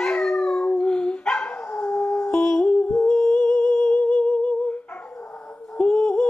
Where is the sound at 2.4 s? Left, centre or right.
Centre.